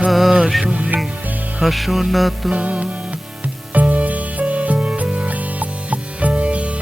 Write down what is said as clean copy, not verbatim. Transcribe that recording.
শুনে হাসো না তো।